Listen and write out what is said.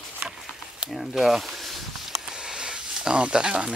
And oh, that's fine.